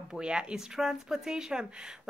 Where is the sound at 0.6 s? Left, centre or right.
Centre.